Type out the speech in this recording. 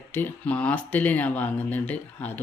മാസത്തിൽ ഞാൻ വാങ്ങുന്നുണ്ട്. അതും.